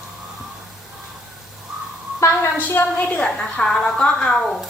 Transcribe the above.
ตั้งน้ำเชื่อมให้เดือดนะคะ แล้วก็เอา